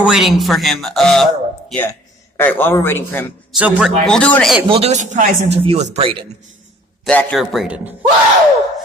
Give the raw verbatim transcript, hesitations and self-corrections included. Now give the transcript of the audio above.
Waiting for him, uh, yeah. All right, while we're waiting for him, so Bra- we'll do an we'll do a surprise interview with Braden, the actor of Braden. Woo!